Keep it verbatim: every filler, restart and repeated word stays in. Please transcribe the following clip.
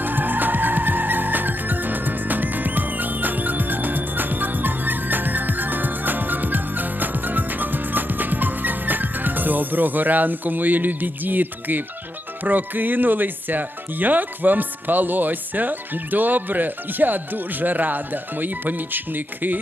Доброго ранку, мої любі дітки. Прокинулися. Як вам спалося? Добре, я дуже рада. Мої помічники.